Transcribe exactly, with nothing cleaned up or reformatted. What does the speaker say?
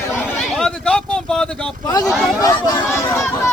பாதுகாப்போம், பாதுகாப்போம்.